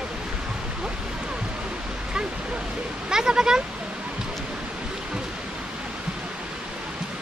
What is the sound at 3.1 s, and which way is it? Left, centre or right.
Speech, centre.